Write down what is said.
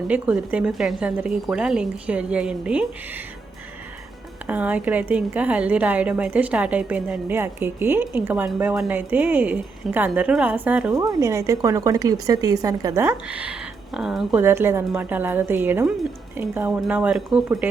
కుదిరితే మీ ఫ్రెండ్స్ అందరికీ కూడా లింక్ షేర్ చేయండి. ఇక్కడైతే ఇంకా హల్దీ రాయడం అయితే స్టార్ట్ అయిపోయిందండి అక్కికి. ఇంకా 1 by 1 అయితే ఇంకా అందరూ రాశారు. నేనైతే కొన్ని కొన్ని క్లిప్సే తీసాను కదా, కుదరలేదన్నమాట అలాగ తీయడం. ఇంకా ఉన్న వరకు.